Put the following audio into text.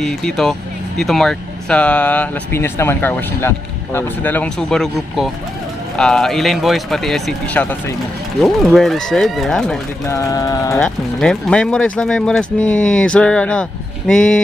Tito Mark sa Las Piñas naman, car wash nila. Tapos sa dalawang Subaru group ko, A-Line Boys pati SCP, shoutout sa inyo. Yun, well said. Ayan. Solid na. Ayan. Memorize na memorize ni Sir, ano, ni